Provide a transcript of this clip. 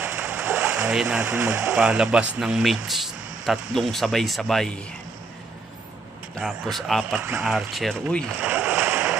Kaya natin magpalabas ng mage. Tatlong sabay-sabay. Tapos apat na archer. Uy.